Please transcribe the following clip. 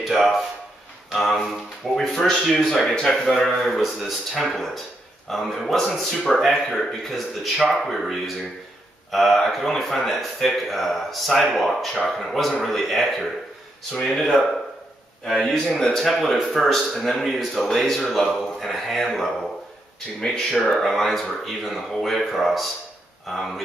Off. What we first used, like I talked about earlier, was this template. It wasn't super accurate because the chalk we were using, I could only find that thick sidewalk chalk, and it wasn't really accurate. So we ended up using the template at first, and then we used a laser level and a hand level to make sure our lines were even the whole way across. We